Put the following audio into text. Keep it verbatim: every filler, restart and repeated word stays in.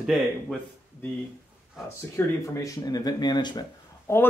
Today with the uh, security information and event management. All